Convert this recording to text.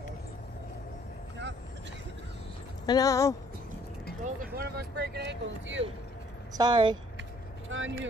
I know. Well, if one of us break an ankle, it's you. Sorry. It's on you.